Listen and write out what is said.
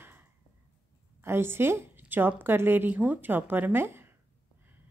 ऐसे चॉप कर ले रही हूँ चॉपर में।